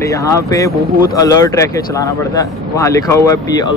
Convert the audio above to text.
यहाँ पे बहुत अलर्ट रह के चलाना पड़ता है। वहाँ लिखा हुआ है बी।